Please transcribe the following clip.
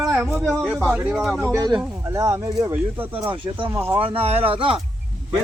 એમાં બેહો, અમે પાઘડી વાળા અમે બે. અલ્યા, અમે બે ભાઈઓ તો તારા ખેતરમાં હવારના આયેલા હતા.